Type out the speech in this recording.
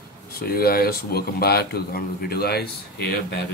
So you guys, welcome back to another video guys. Here back.